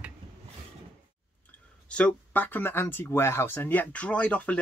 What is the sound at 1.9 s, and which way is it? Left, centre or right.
Speech, centre.